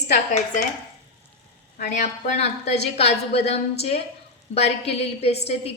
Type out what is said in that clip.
टाकायचं आहे आणि आपण आत्ता जे काजू बदामचे बारीक केलेली पेस्ट आहे ती.